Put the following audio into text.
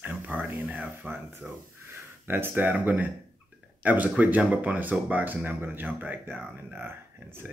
And party and have fun. So that's that. That was a quick jump up on the soapbox, and I'm gonna jump back down and say.